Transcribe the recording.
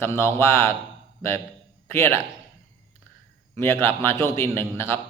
ทำนองว่าแบบเครียดอะ เมียกลับมาช่วงตี 1นะครับ